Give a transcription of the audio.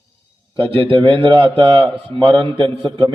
का जे देवेंद्र आता स्मरण त्यांचं कमी.